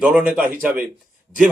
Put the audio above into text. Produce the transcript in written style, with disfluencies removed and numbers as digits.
দলনেতা হিসাবে। যে।